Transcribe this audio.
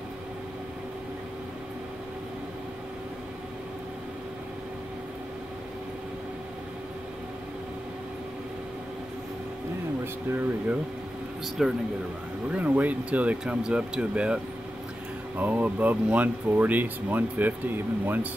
And there we go. It's starting to get a rise. We're going to wait until it comes up to about, oh, above 140, 150, even 160.